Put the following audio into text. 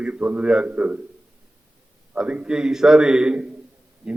ತೊಂದರೆ ಆಗ್ತದೆ. ಅದಕ್ಕೆ ಈ ಸಾರಿ.